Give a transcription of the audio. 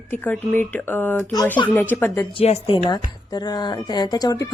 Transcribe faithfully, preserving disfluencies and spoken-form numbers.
तिखट, मीठ किंवा शिजण्याची पद्धत जी असते ना, तर त्याच्यावरती.